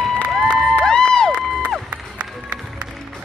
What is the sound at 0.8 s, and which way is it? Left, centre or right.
Music, centre.